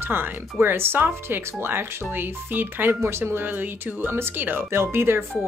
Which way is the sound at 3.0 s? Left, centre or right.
Right.